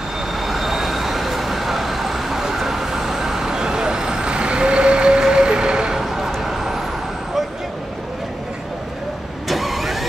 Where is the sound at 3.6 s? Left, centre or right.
Centre.